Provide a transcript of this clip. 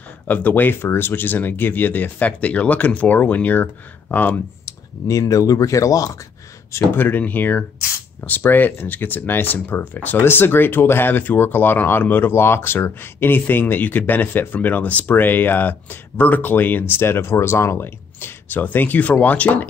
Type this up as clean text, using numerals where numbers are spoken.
of the wafers, which is going to give you the effect that you're looking for when you're needing to lubricate a lock. So you put it in here, spray it, and it gets it nice and perfect. So this is a great tool to have if you work a lot on automotive locks or anything that you could benefit from being able to spray vertically instead of horizontally. So thank you for watching.